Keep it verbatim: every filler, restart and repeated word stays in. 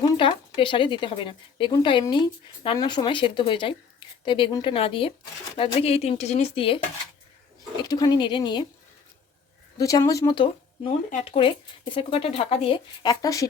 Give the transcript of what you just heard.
বেগুনটা প্রেশারে দিতে হবে না, বেগুনটা এমনিই রান্নার সময় সেদ্ধ হয়ে যায়, তাই বেগুনটা না দিয়ে বাদবাকি এই তিনটে জিনিস দিয়ে একটুখানি নেড়ে নিয়ে দু চামচ মতো নুন অ্যাড করে প্রেসার কুকারটা ঢাকা দিয়ে একটা সিটি।